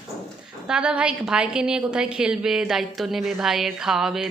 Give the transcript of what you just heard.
দাদা ভাই ভাইকে নিয়ে কোথায় খেলবে, দায়িত্ব নেবে, ভাইয়ের খাওয়াবে।